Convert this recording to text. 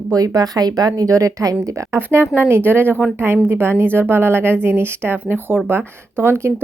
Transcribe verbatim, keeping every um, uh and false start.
বইবা, খাইবা, নিজরে টাইম দিবা। আপনি আপনার নিজরে যখন টাইম দিবা, নিজের ভালো লাগার জিনিসটা আপনি করবা, তখন কিন্তু।